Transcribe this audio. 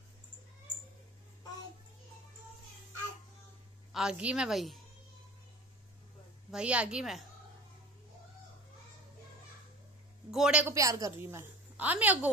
आ गई मैं भाई, भाई आ गई मैं। घोड़े को प्यार कर रही मैं। आ मैं।